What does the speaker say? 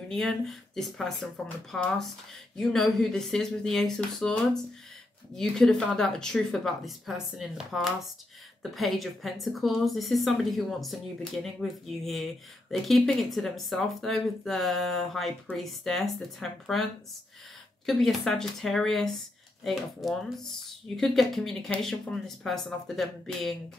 Union, this person from the past. You know who this is with the Ace of Swords. You could have found out the truth about this person in the past. The Page of Pentacles. This is somebody who wants a new beginning with you here. They're keeping it to themselves though with the High Priestess, the Temperance. Could be a Sagittarius, Eight of Wands. You could get communication from this person after them being